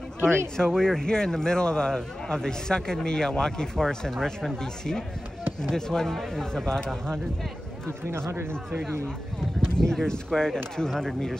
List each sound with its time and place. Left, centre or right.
0.6 s speech: centre
8.2 s speech: right
9.6 s speech: centre